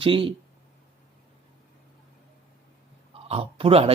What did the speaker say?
అప్పుడు.